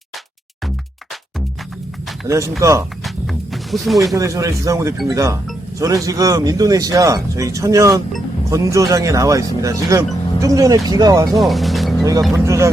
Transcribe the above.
안녕하십니까. 코스모 인터내셔널의 주상우 대표입니다. 저는 지금 인도네시아 저희 천연 건조장에 나와 있습니다. 지금 좀 전에 비가 와서 저희가 건조장